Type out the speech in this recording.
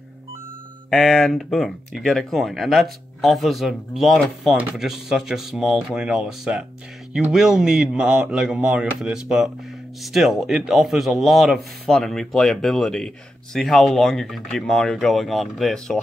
And boom, you get a coin. And that offers a lot of fun for just such a small $20 set. You will need Lego Mario for this, but still, it offers a lot of fun and replayability. See how long you can keep Mario going on this, or